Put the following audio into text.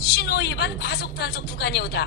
신호위반 과속단속 구간이오다.